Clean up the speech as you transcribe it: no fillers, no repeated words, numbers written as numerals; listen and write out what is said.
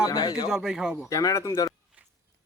আপনাদেরকে জলপাই খাওয়াবো। ক্যামেরাটা তুমি ধরো।